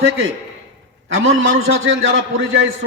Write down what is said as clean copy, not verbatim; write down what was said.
থেকে এমন মানুষ আছেন যারা পরিযায়ী।